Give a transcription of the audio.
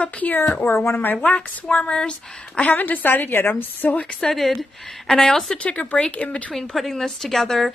Up here or one of my wax warmers. I haven't decided yet. I'm so excited. And I also took a break in between putting this together.